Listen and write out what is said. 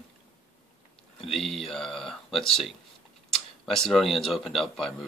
Let's see. Macedonians opened up by moving.